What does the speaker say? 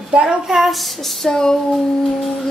Battle Pass, so.